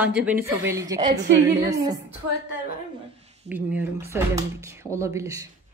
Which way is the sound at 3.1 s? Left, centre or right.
Right.